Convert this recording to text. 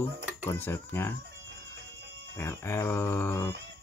Konsepnya PLL.